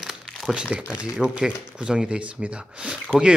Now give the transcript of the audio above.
거치대까지 이렇게 구성이 되어 있습니다. 거기에.